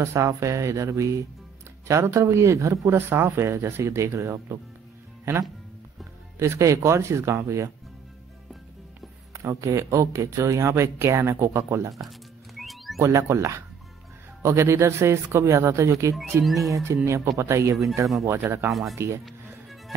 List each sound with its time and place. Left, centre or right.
0.0 s speech: right
6.4 s speech: right
9.3 s speech: right
12.5 s music: centre
13.0 s speech: right
16.4 s speech: centre
16.8 s speech: right
18.7 s speech: centre